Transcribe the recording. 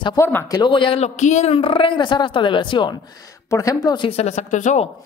Esa forma, que luego ya lo quieren regresar hasta de versión. Por ejemplo, si se les actualizó.